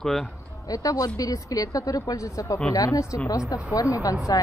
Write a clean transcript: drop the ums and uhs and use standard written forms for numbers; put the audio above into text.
Это вот бересклет, который пользуется популярностью просто в форме бонсая.